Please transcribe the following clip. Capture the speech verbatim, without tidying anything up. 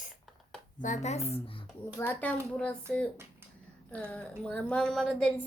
Zaten Hmm. zaten burası e, Marmara Denizi.